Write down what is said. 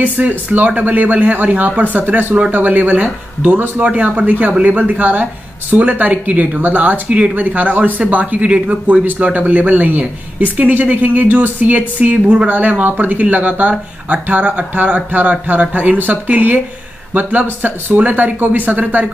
इस slot available है और यहाँ पर 17 स्लॉट अवेलेबल है। दोनों स्लॉट यहाँ पर देखिए अवेलेबल दिखा रहा है 16 तारीख की डेट में, मतलब आज की डेट में दिखा रहा है, और इससे बाकी की डेट में कोई भी स्लॉट अवेलेबल नहीं है। इसके नीचे देखेंगे जो CHC Bhurbaral है वहां पर देखिए लगातार 18 18 18 18 18 इन सबके लिए, मतलब 16 तारीख को भी 17 तारीख।